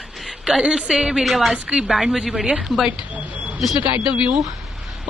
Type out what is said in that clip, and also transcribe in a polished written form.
कल से मेरी आवाज़ की बैंड बजी पड़ी है, but just look at the view.